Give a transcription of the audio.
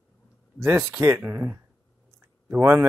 This kitten, the one